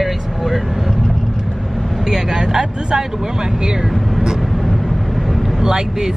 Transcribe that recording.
Erase board. Yeah, guys, I decided to wear my hair like this.